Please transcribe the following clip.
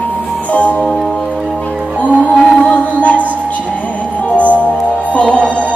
Ooh, last chance for.